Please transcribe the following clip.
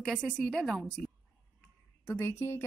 कैसे सीड है? Round seed. तो देखिए।